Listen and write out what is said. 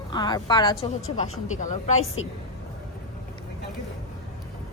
আর পাড় আঁচল হচ্ছে বাসন্তী কালার। প্রাইসিং?